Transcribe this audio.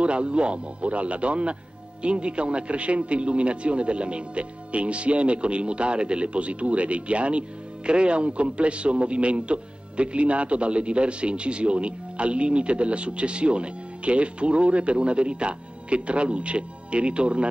Ora all'uomo, ora alla donna, indica una crescente illuminazione della mente e insieme con il mutare delle positure dei piani crea un complesso movimento declinato dalle diverse incisioni al limite della successione, che è furore per una verità che traluce e ritorna.